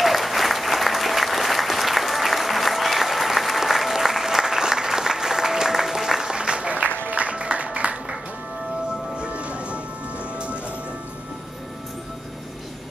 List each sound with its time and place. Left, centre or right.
0.0 s applause: centre
6.3 s applause: right
7.2 s music: right